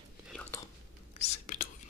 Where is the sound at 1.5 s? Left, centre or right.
Left.